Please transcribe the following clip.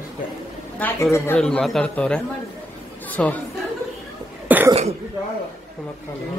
ಇವರಿಬ್ರು ಇಲ್ಲಿ ಮಾತಾಡ್ತವ್ರೆ. ಸೊ.